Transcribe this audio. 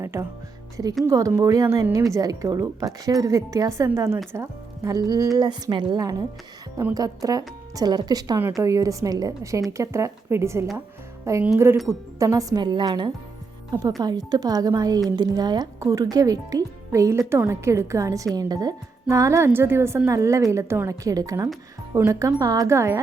കേട്ടോ. ശരിക്കും ഗോതമ്പ് പൊടിയാണെന്ന് തന്നെ വിചാരിക്കുള്ളൂ. പക്ഷേ ഒരു വ്യത്യാസം എന്താണെന്ന് വെച്ചാൽ നല്ല സ്മെല്ലാണ്. നമുക്കത്ര ചിലർക്ക് ഇഷ്ടമാണ് കേട്ടോ ഈ ഒരു സ്മെല്ല്, പക്ഷേ എനിക്കത്ര പിടിച്ചില്ല. ഭയങ്കര ഒരു കുത്തണ സ്മെല്ലാണ്. അപ്പോൾ പഴുത്ത് പാകമായ ഈന്തിൻകായ കുറുകെ വെട്ടി വെയിലത്ത് ഉണക്കിയെടുക്കുകയാണ് ചെയ്യേണ്ടത്. 4-5 ദിവസം നല്ല വെയിലത്ത് ഉണക്കിയെടുക്കണം. ഉണക്കം പാകമായാൽ.